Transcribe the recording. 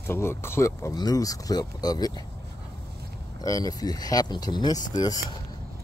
A little clip, a news clip of it. And if you happen to miss this,